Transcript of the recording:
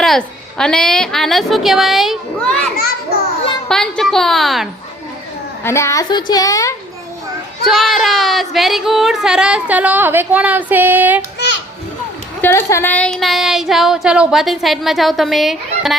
સરસ. અને આને શું કહેવાય? પંચકોણ. અને આ શું છે? ચોરસ. વેરી ગુડ, સરસ. ચલો, હવે કોણ આવશે? ચલો, સનાયા, ઇનાયા, આવી જાઓ. ચલો, ઊભા થઈને સાઈડમાં જાઓ તમે.